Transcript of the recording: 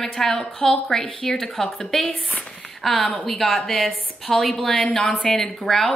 Tile caulk right here to caulk the base. We got this polyblend non-sanded grout.